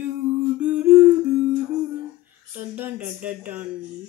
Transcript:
Dun dun dun dun dun.